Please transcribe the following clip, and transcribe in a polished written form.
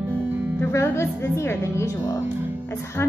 The road was busier than usual, as